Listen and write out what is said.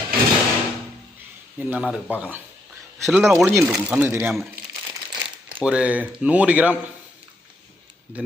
என்னென்ன இருக்குது பார்க்கலாம். சிலதெல்லாம் ஒளிஞ்சின்னு இருக்கும் கண்ணுக்கு தெரியாமல். ஒரு 100 கிராம். இது.